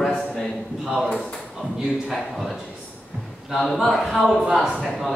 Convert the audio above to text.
Underestimate the powers of new technologies. Now, no matter how advanced technology